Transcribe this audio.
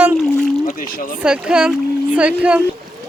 Hadi eşyaları. Sakın, sakın.